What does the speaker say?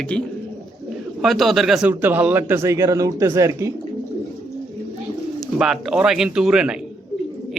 কি। হয়তো ওদের কাছে উঠতে ভালো লাগতেছে, এই কারণে উঠতেছে আর কি। বাট ওরা কিন্তু উড়ে নাই।